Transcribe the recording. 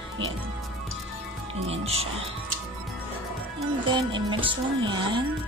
Yan. Ganyan siya. And then, i-mix lang yan.